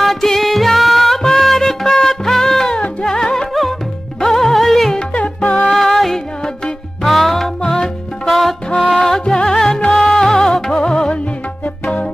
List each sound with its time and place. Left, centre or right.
0.0 s music: centre
4.9 s music: left
5.7 s music: centre
8.3 s music: centre; by 11.1 s left
11.8 s music: left